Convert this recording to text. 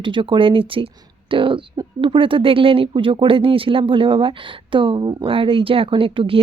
টুজো করে নিচ্ছি। তো দুপুরে তো দেখলেনই পুজো করে নিয়েছিলাম ভোলে বাবার। তো আর এই যে এখন একটু ঘিয়ে।